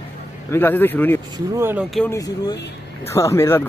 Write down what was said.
अभी क्लासेस तो शुरू नहीं। शुरू है ना, क्यों नहीं शुरू है? तो आप मेरे साथ।